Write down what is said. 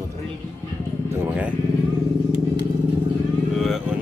Tunggu, Bang, ya. 2.